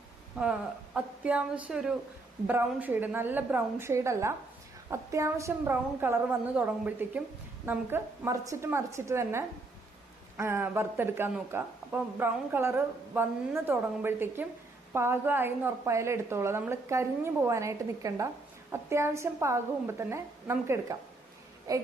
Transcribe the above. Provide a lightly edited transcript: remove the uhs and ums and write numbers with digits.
അത്യാവശ്യം ഒരു brown shade, നല്ല ബ്രൗൺ ഷെയ്ഡല്ല, അത്യാവശ്യം ബ്രൗൺ കളർ വന്ന് തുടങ്ങുമ്പോഴത്തേക്കും നമുക്ക് മറിച്ചിട്ട് മറിച്ചിട്ട് തന്നെ വറുത്തെടുക്കാൻ നോക്കുക. അപ്പോൾ ബ്രൗൺ കളറ് വന്ന് തുടങ്ങുമ്പോഴത്തേക്കും പാകമായി എന്ന് ഉറപ്പായാലും എടുത്തോളൂ. നമ്മൾ കരിഞ്ഞു പോകാനായിട്ട് നിൽക്കണ്ട. അത്യാവശ്യം പാകമാകുമ്പോൾ തന്നെ നമുക്കെടുക്കാം.